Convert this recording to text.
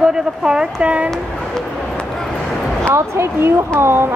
Go to the park then? I'll take you home.